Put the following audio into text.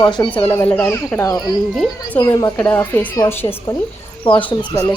Washrooms ఏమైనా వెళ్ళడానికి అక్కడ ఉంది. సో మేము అక్కడ ఫేస్ వాష్ చేసుకొని వాష్రూమ్స్కి వెళ్ళేసి.